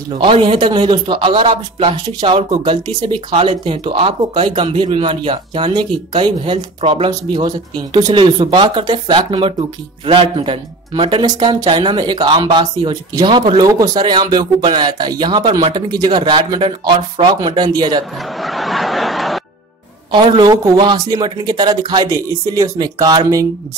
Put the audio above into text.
और यहीं तक नहीं दोस्तों, अगर आप इस प्लास्टिक चावल को गलती से भी खा लेते हैं तो आपको कई गंभीर बीमारियां यानी कि कई हेल्थ प्रॉब्लम्स भी हो सकती हैं। तो चलिए दोस्तों बात करते हैं फैक्ट नंबर 2 की, rat mutton. Mutton scam China में एक आम बात सी हो चुकी है, जहाँ पर लोगों को सरेआम बेवकूफ बनाया जाता है। यहाँ पर मटन की जगह रैट मटन और फ्रॉग मटन दिया जाता है और लोगों को वह असली मटन की तरह दिखाई दे, इसीलिए उसमें कार्मिंग,